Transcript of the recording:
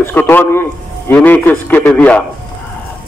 Σκοτώνει γυναίκες και παιδιά.